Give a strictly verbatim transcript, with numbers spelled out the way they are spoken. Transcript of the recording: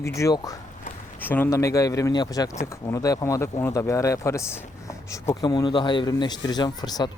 Gücü yok. Şunun da mega evrimini yapacaktık. Bunu da yapamadık. Onu da bir ara yaparız. Şu Pokemon'u daha evrimleştireceğim. Fırsat.